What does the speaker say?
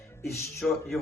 І що його.